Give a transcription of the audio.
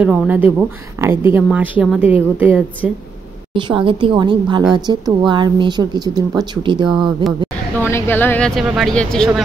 রওনা দেবো। আর এদিকে মাসি আমাদের এগোতে যাচ্ছে। মেশো আগের থেকে অনেক ভালো আছে, তো আর মেশোর কিছুদিন পর ছুটি দেওয়া হবে। তো অনেক বেলা হয়ে গেছে, এবার বাড়ি যাচ্ছি সবাই।